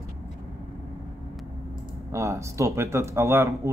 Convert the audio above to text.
А, стоп, этот alarm.